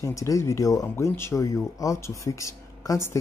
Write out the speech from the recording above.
In today's video, I'm going to show you how to fix can't take.